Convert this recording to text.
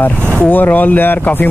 Overall यार काफ़ी।